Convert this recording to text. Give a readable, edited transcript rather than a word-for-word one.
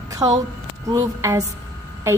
Code group as